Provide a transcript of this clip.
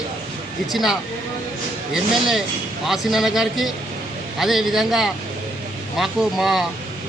ఇచ్చిన ఎమ్మెల్యే వాసినన్న గారికి, అదేవిధంగా మాకు మా